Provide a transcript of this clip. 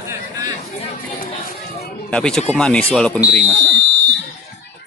Tapi cukup manis walaupun beringas.